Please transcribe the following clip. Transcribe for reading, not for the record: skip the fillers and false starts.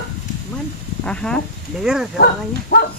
Man. Ajá. De guerra se va a bañar.